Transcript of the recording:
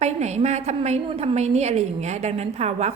ไปไหนมาทำไมนู่นทำไมนี่อะไรอย่างเงี้ยดังนั้นภาวะ